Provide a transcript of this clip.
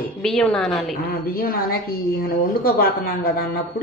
బియ్యం నానాలి. బియ్యం నానాక వండుకోబోతున్నాం కదా అన్నప్పుడు.